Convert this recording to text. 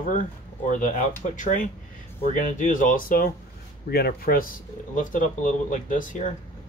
Or the output tray. What we're going to do is also, we're going to press, lift it up a little bit like this here.